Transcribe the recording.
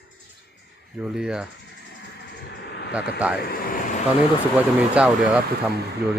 ยูเรีย ตากระต่าย ตอนนี้รู้สึกว่าจะมีเจ้าเดียวครับที่ทำยูเรีย